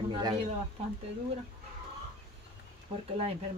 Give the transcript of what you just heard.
Una vida bastante dura, porque la enfermedad.